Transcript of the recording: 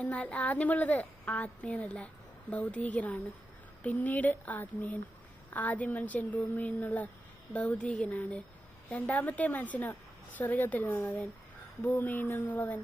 എന്നാൽ ആദ്യമുള്ളത് ആത്മീയനല്ല, ഭൗതികനാണ്. പിന്നീട് ആത്മീയൻ. ആദ്യ മനുഷ്യൻ ഭൂമിയിൽ നിന്നുള്ള ഭൗതികനാണ്. രണ്ടാമത്തെ മനുഷ്യനോ സ്വർഗത്തിൽ നിന്നുള്ളവൻ. ഭൂമിയിൽ നിന്നുള്ളവൻ.